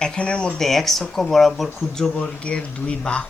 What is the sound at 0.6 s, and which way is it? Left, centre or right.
Speech, centre.